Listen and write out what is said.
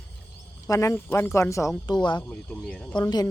วันนั้นวันก่อนสองตัว มันมีตัวเมียนั่น พอลุงเทน